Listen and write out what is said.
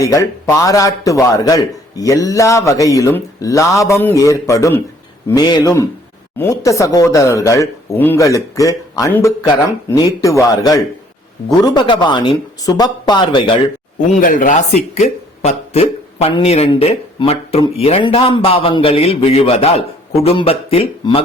பாராட்டுவார்கள். எல்லா வகையிலும் லாபம் ஏற்படும். மேலும் மூத்த சகோதரர்கள் உங்களுக்கு அன்புக்கரம் நீட்டுவார்கள். குரு பகவானின் சுப பார்வைகள் உங்கள் ராசிக்கு 10, 12 மற்றும் 2ஆம் பாவங்களில் விழுவதால் குடும்பத்தில்